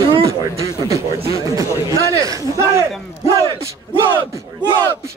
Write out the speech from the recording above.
Dale, dale, dale, gol, gol.